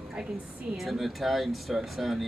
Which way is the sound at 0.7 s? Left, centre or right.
Centre.